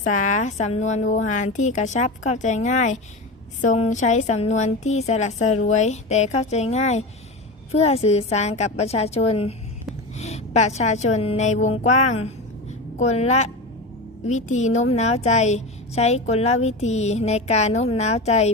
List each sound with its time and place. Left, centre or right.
0.1 s a woman's voice: left